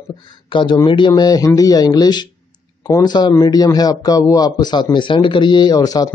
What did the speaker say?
आपका जो मीडियम है हिंदी या इंग्लिश, कौन सा मीडियम है आपका वो आप साथ में सेंड करिए और साथ।